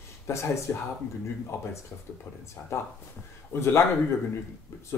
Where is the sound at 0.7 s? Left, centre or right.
Left.